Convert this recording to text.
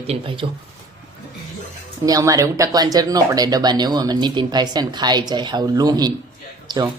નીતિનભાઈ જો ને અમારે ઉટકવાની જરૂર ન પડે ડબ્બાને એવું, અમે નીતિનભાઈ છે ને ખાઈ જાય હાવ લુહી જો.